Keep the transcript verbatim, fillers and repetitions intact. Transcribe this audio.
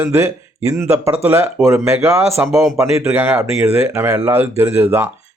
வந்து இந்த படத்தில் ஒரு மெகா சம்பவம் பண்ணிகிட்டு இருக்காங்க அப்படிங்கிறது நம்ம எல்லாருக்கும் தெரிஞ்சது தான்.